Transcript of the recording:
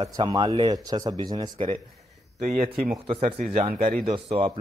अच्छा माल ले, अच्छा सा बिजनेस करे। तो ये थी मुख्तसर सी जानकारी दोस्तों। आप।